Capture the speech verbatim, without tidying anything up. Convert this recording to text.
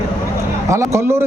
అలా కొల్లూరు.